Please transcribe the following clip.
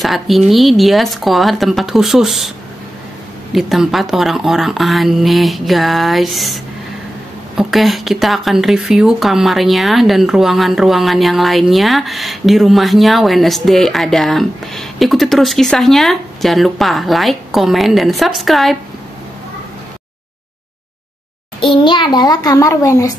Saat ini dia sekolah di tempat khusus, di tempat orang-orang aneh, guys. Oke, kita akan review kamarnya dan ruangan-ruangan yang lainnya di rumahnya Wednesday Addams. Ikuti terus kisahnya, jangan lupa like, komen, dan subscribe. Ini adalah kamar Wednesday.